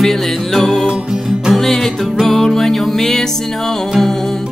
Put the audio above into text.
Feeling low, only hate the road when you're missing home.